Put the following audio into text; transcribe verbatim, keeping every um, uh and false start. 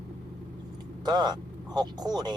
ก็หกคู่นี้